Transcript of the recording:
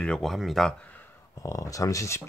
려고 합니다. 잠시.